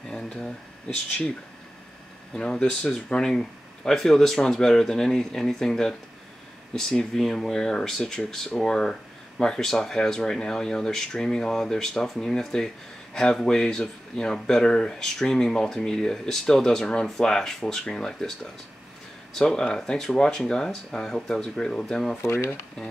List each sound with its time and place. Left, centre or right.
0.1 s speech: centre
2.3 s speech: centre
22.3 s speech: left